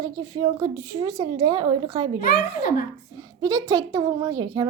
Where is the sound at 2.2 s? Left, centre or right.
Left.